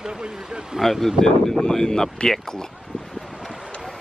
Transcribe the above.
Ajde, na pjeklo.